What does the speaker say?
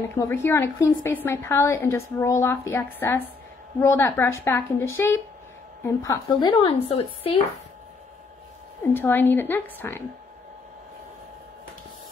I come over here on a clean space of my palette and just roll off the excess, roll that brush back into shape, and pop the lid on so it's safe until I need it next time.